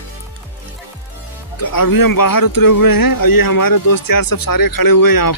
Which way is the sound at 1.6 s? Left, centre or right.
Left.